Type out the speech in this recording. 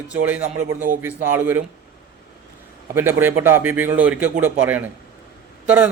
വിളിച്ചോളി, നമ്മൾ ഇവിടുന്ന് ഓഫീസിൽ നിന്ന് ആൾ വരും. അപ്പം എന്റെ പ്രിയപ്പെട്ട ഹബീബികളോട് ഒരിക്കൽ കൂടെ പറയാണ്, ഇത്ര.